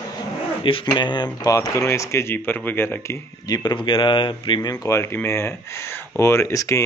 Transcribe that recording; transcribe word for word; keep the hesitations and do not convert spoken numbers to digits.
If मैं बात करूँ इसके जीपर वगैरह की, जीपर वगैरह प्रीमियम क्वालिटी में है और इसके।